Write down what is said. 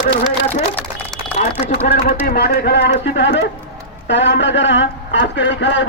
হয়ে গেছে, আর কিছুক্ষণের মধ্যেই মাঠের খেলা অনুষ্ঠিত হবে। তাই আমরা যারা আজকের এই খেলা।